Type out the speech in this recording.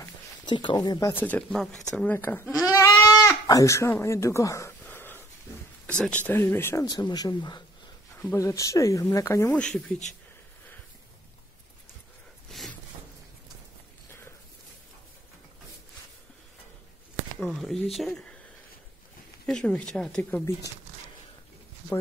Tylko umie bacać od mamy, chce mleka. A już chyba niedługo. Za 4 miesiące może ma. Albo za 3 już mleka nie musi pić. O, widzicie? Już bym chciała tylko bić. Bo